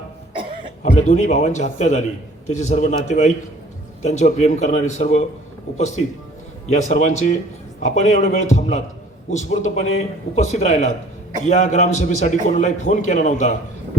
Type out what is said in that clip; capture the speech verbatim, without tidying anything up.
आपल्या दोन्ही भावांची हत्या झाली, त्याचे सर्व नातेवाईक, त्यांच्यावर प्रेम करणारे सर्व उपस्थित, या सर्वांचे आपण एवढा वेळ थांबलात, उत्स्फूर्तपणे उपस्थित राहिलात. या ग्रामसभेसाठी कोणालाही फोन केला नव्हता.